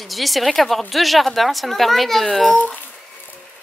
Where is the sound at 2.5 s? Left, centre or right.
Left.